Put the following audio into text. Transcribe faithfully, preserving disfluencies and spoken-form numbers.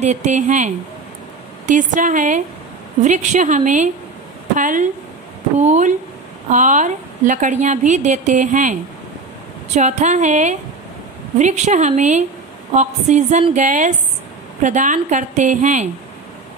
देते हैं। तीसरा है, वृक्ष हमें फल, फूल और लकड़ियाँ भी देते हैं। चौथा है, वृक्ष हमें ऑक्सीजन गैस प्रदान करते हैं।